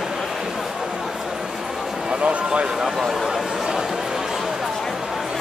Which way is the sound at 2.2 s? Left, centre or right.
Right.